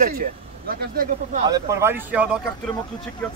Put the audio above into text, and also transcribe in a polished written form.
Dla każdego po flaszce. Ale porwaliście chodoka, który ma kluczyki od